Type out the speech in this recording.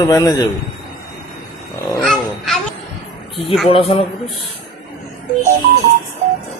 ভ্যানে যাবি? ও, কি কি পড়াশোনা করিস?